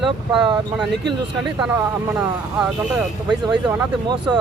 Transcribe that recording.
మన నిఖిల్ చూసుకోండి, తన మన అంటే Vizag one of the most.